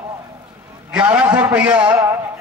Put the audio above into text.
1100 روپیہ۔